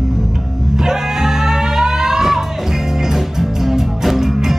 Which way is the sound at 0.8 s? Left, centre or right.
Centre.